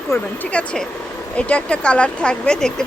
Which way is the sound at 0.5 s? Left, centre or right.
Centre.